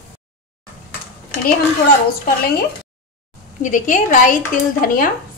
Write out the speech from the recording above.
चलिए हम थोड़ा रोस्ट कर लेंगे। ये देखिए राई, तिल, धनिया।